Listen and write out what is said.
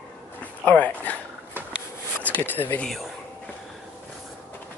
All right, let's get to the video.